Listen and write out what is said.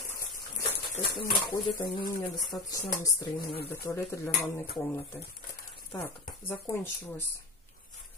Поэтому уходят они у меня достаточно быстро именно для туалета, для ванной комнаты. Так, закончилось.